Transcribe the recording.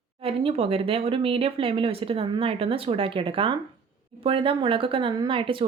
കരിഞ്ഞു പോകരുത്. ഒരു മീഡിയം ഫ്ലെയിമിൽ വെച്ചിട്ട് നന്നായിട്ടൊന്ന് ചൂടാക്കിയെടുക്കാം. ഇപ്പോഴിതാ മുളകൊക്കെ നന്നായിട്ട്